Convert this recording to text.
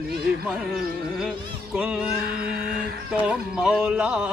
من کنت مولا۔